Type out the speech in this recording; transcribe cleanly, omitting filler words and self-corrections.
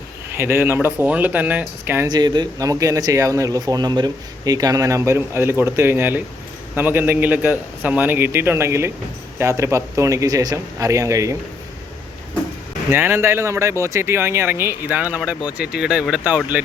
ഇത് നമ്മുടെ ഫോണിൽ തന്നെ സ്കാൻ ചെയ്ത് നമുക്ക് തന്നെ ചെയ്യാവുന്നേ ഉള്ളൂ. ഫോൺ നമ്പരും ഈ കാണുന്ന നമ്പരും അതിൽ കൊടുത്തു കഴിഞ്ഞാൽ നമുക്കെന്തെങ്കിലുമൊക്കെ സമ്മാനം കിട്ടിയിട്ടുണ്ടെങ്കിൽ രാത്രി 10 മണിക്ക് ശേഷം അറിയാൻ കഴിയും. ഞാനെന്തായാലും നമ്മുടെ ബോച്ചെ ടീ വാങ്ങി ഇറങ്ങി. ഇതാണ് നമ്മുടെ ബോച്ചേറ്റിയുടെ ഇവിടുത്തെ ഔട്ട്ലെറ്റ്.